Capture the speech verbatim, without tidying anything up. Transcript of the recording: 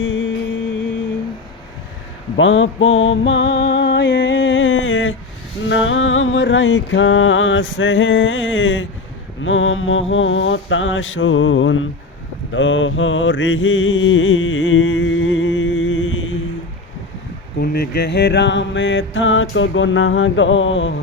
বাপ মায়ে নাম রাইখাছে মমতা শুন দহরি। কোন গেরামে থাক গো না গো।